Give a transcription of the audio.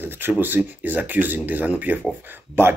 The Triple C is accusing the ZANU-PF of bad.